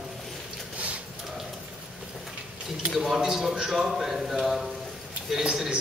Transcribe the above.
Thinking about this workshop, and here is the